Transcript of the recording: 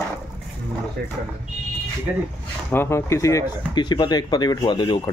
Check कर लो। ठीक है जी। हाँ, किसी पते एक पते बिठवा दो जो।